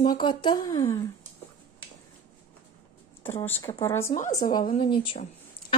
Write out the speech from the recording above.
Смакота! Трошки порозмазувала, ну нічого.